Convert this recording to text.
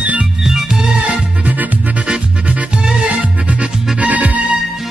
(no speech)